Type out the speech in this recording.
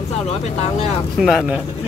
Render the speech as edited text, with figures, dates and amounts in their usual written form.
สาวน้อยไปตังเลยอ่ะ นั่นนะ